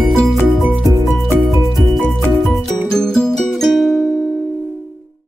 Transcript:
(no speech)